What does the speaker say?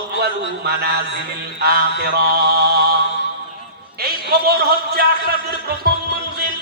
আউয়ালু মানাজিলিল আখিরা। এই কবর হচ্ছে আখিরাতের প্রথম মঞ্জিল।